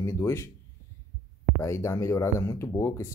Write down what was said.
M2. Vai dar uma melhorada muito boa com esse.